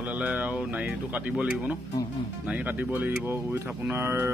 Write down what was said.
ল'লে আৰু নাড়ীটো কাটিব লাগিব ন? নাড়ী কাটিব লাগিব উইথ আপোনাৰ।